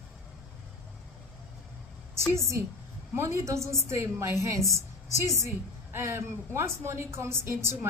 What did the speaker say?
Chizzy, money doesn't stay in my hands. Chizzy, once money comes into my